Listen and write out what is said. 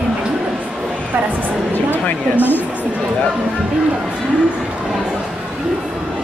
Tiny ass.